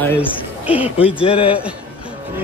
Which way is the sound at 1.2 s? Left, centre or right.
Centre.